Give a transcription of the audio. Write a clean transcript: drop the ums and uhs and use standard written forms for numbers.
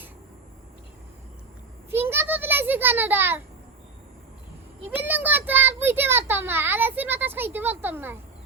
Finger তো দিলাইছি কানাডার। ই building তো আর বইতে পারতাম না, আর এসির বাতাস খাইতে পারতাম না।